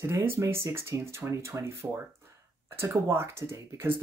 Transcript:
Today is May 16th, 2024. I took a walk today because